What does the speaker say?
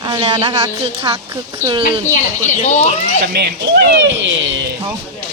เอาแล้วนะคะ คือคักคือครืน จะแมนโอ้ย